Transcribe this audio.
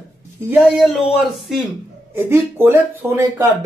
या ये लोअर सीम यदि कोलैप्स होने का।